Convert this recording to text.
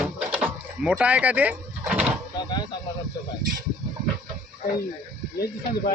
मोठा आहे का ते? काही.